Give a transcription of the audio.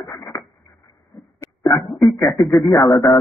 চারটি ক্যাটাগরি আলাদা।